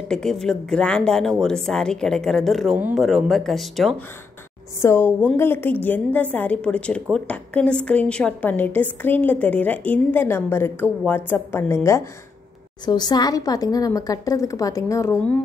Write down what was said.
இவ்வளோ கிராண்டான ஒரு saree கிடைக்கிறது ரொம்ப ரொம்ப கஷ்டம். ஸோ உங்களுக்கு எந்த saree பிடிச்சிருக்கோ டக்குன்னு ஸ்க்ரீன்ஷாட் பண்ணிவிட்டு ஸ்க்ரீனில் தெரிகிற இந்த நம்பருக்கு வாட்ஸ்அப் பண்ணுங்கள். ஸோ saree பார்த்திங்கன்னா நம்ம கட்டுறதுக்கு பார்த்திங்கன்னா ரொம்ப